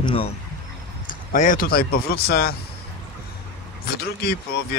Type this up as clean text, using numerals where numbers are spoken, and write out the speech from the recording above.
No. A ja tutaj powrócę w drugiej połowie.